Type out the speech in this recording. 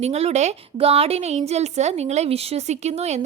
നിങ്ങളുടെ guardian Angeles നിങ്ങളെ വിശ്വസിക്കുന്നു.